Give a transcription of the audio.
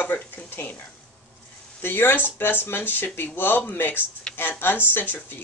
Covered container. The urine specimen should be well mixed and uncentrifuged.